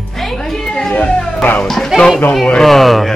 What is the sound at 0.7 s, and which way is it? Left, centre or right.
A man's voice, centre.